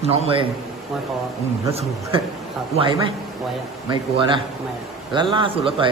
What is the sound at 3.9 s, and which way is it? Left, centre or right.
A man's voice, centre.